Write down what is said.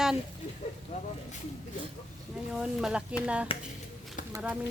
Ngayon, malaki na. Marami.